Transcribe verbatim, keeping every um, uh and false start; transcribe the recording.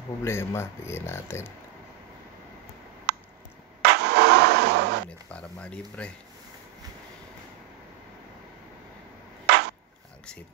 Problema, bigay natin. Ulit para malibre. Ang